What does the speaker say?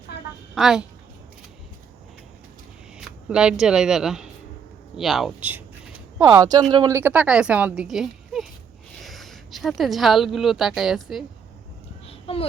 আয়, লাইট জ্বালাই দাঁড়া। ইয়াউচ, ও চন্দ্রমল্লিকা তাকায় আছে আমার দিকে, সাথে ঝালগুলো তাকায় আছে।